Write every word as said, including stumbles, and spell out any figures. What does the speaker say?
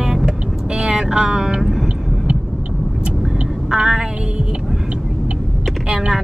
And um, I am not.